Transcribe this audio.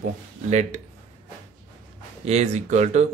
Let A is equal to.